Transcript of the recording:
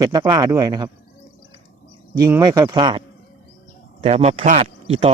เป็ดนักล่าด้วยนะครับ ยิงไม่ค่อยพลาด แต่มาพลาดอีตอน